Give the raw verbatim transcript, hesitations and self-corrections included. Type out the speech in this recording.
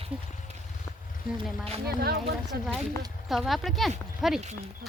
હું ને મારા મમ્મી આવ્યા છે વાડી. તો હવે આપણે ક્યાં ફરી?